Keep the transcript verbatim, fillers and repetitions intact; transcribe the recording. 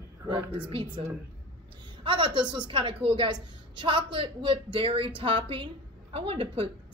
Well, his pizza. I thought this was kinda cool, guys. Chocolate whipped dairy topping. I wanted to put